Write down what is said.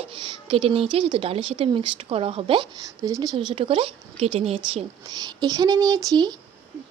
কেটে নিয়েছি, যেহেতু ডালের সাথে মিক্সড করা হবে তো জন্য ছোটো ছোটো করে কেটে নিয়েছি। এখানে নিয়েছি।